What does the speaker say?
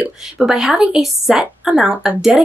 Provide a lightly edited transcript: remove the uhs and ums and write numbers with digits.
But by having a set amount of dedicated